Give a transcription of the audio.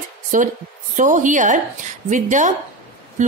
So here with the